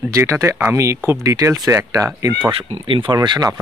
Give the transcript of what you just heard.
যেটাতে আমি খুব ডিটেলসে একটা ইনফরমেশন।